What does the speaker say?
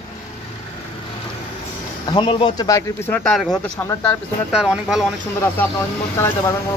এখন বলবো হচ্ছে বাইকটির পিছনের টায়ারের কথা। তো সামনের টায়ার পিছনের টায়ার অনেক ভালো, অনেক সুন্দর আছে, আপনি অনেক চালাতে পারবেন, কোনো।